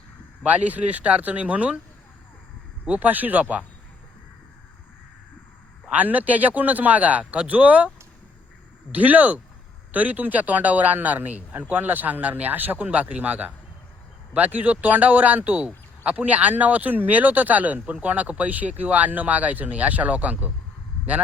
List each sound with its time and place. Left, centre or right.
0.4 s speech: right
2.8 s speech: right
5.9 s speech: right
8.9 s speech: right